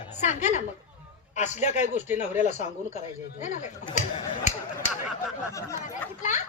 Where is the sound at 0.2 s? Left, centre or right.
Left.